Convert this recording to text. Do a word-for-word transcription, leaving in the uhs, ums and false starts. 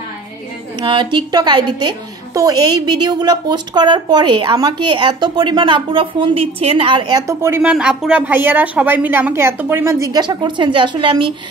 TikTok আইডিতে। তো এই ভিডিওগুলো পোস্ট করার পরে আমাকে এত পরিমাণ আপুরা ফোন দিচ্ছেন, আর এত পরিমাণ আপুরা ভাইয়ারা সবাই মিলে আমাকে এত পরিমাণ জিজ্ঞাসা করছেন যে আসলে আমি